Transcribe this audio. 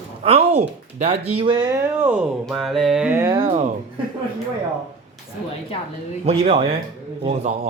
เอ้า ดาจีเวล มาแล้ว เมื่อกี้ไม่ออก สวยจัดเลย เมื่อกี้ไม่ออกใช่ไหมวงสองออก